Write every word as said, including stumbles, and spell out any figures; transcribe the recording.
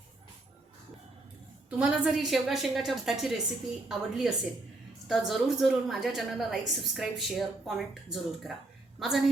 तुम्हाला जर ही शेवगा शेंगाच्या भाताची रेसिपी आवडली असेल तर जरूर जरूर माझ्या चॅनलला like, subscribe, share, comment जरूर करा. माझा.